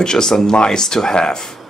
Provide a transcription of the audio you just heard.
Which is a nice to have.